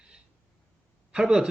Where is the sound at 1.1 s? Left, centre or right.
Centre.